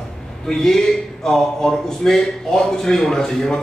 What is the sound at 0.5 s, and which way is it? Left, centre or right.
A man's voice, centre.